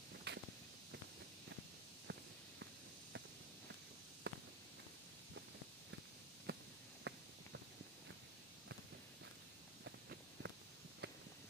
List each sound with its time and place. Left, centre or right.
0.3 s walk: right
2.1 s walk: right
4.2 s walk: right
6.5 s a sound: right
7.1 s clip-clop: right
9.8 s walk: right
11.0 s a sound: right